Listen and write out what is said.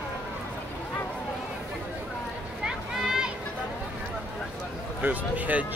Here's Pidge.